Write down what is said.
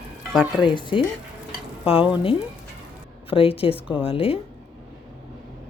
Butter వేసి పావుని fry చేసుకోవాలి.